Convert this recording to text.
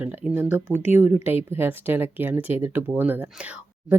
ഇന്നെന്തോ പുതിയൊരു type hair സ്റ്റൈലൊക്കെയാണ് ചെയ്തിട്ട് പോകുന്നത്.